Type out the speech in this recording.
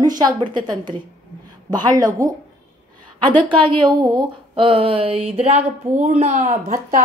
ಮನುಷ್ಯ ಆಗ್ಬಿಡ್ತೈತಂತ್ರಿ, ಭಾಳ ಲಘು. ಅದಕ್ಕಾಗಿ ಅವು ಇದ್ರಾಗ ಪೂರ್ಣ ಭತ್ತ.